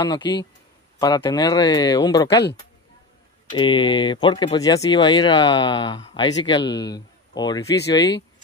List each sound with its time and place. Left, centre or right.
0.0 s speech: centre
3.5 s speech: centre